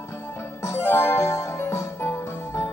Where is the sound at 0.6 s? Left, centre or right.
Left.